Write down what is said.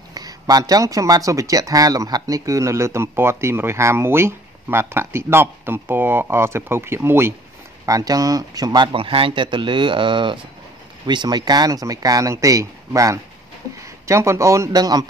បាទអញ្ចឹងខ្ញុំបាទសូមបញ្ជាក់ថាលំហាត់នេះគឺនៅលើទំព័រទី151បាទថ្នាក់ទី10ទំព័រសៀវភៅភាគ1បាទអញ្ចឹងខ្ញុំបាទបង្ហាញតែទៅលើវិសមីការនិងសមីការនឹងទេបាទអញ្ចឹងបងប្អូនដឹងអំ